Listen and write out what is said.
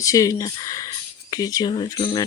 না কি যে।